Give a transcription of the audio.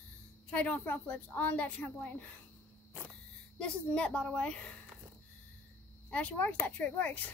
Try doing front flips on that trampoline. This is the net, by the way. It actually works. That trick works.